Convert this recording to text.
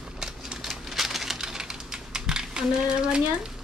Ano na naman yan?